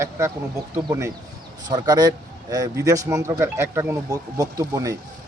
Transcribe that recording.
একটা কোনো বক্তব্য নেই, সরকারের বিদেশ মন্ত্রকের একটা কোনো বক্তব্য নেই।